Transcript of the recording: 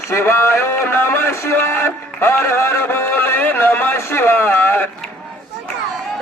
शिवाय, ओम नमः शिवाय, हर हर बोले नमः शिवाय.